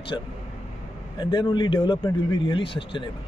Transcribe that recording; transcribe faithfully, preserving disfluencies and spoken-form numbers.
And then only development will be really sustainable.